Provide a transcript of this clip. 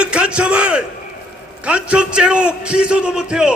간첩을 간첩죄로 기소도 못해요.